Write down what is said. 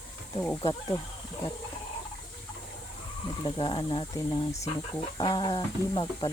Ito, ugat to. Ugat. Naglagaan natin ng himag pala.